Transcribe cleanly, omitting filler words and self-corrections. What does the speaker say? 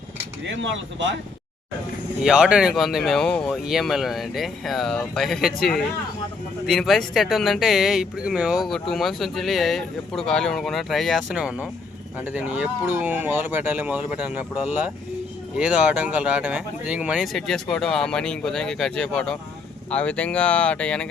ఇదేం మోడల్ సుబా? ఈ ఆటోని కొంది మేము ఈఎంఐలో అండి. పైగా దీని పరిస్థితి ఎట్ట ఉందంటే, ఇప్పటికి మేము ఒక 2 మంత్స్ నుంచి ఎప్పుడు ఖాళీ ఉండకుండా ట్రై చేస్తూనే ఉన్నాం. అంటే దీన్ని ఎప్పుడు మొదలు పెట్టాలి మొదలు పెట్టాలి అన్నప్పుడల్లా ఏదో ఆటంకాలు రావడమే. దీనికి మనీ సెట్ చేసుకోవడం, ఆ మనీ ఇంకో దానికి ఖర్చు అయిపోవడం, ఆ విధంగా అటు వెనక.